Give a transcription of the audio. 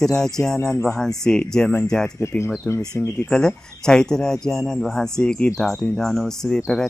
රාජානන් වහන්සේ ජර්මන් ජාතික පින්වතුන් විසින් ඉදිකළ චෛත්‍ය රාජානන් වහන්සේගේ ධාතු නිදානෝත්සවය පැවැත්වුණේ.